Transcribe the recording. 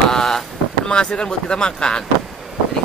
Kan menghasilkan buat kita makan. Jadi